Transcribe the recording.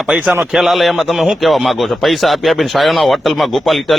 પૈસાનો ખેલ હાલે એમાં તમે શું કહેવા માંગો છો? પૈસા આપી આપીને સાયોના હોટલમાં ગોપાલ ઇટાલિયા.